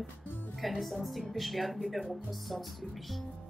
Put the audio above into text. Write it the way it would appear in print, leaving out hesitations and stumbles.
Und keine sonstigen Beschwerden wie bei Rohkost sonst üblich.